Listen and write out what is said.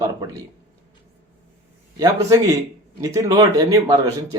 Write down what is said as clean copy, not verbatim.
पार पडली. या प्रसंगी नितीन लोहट यांनी मार्गदर्शन केलं.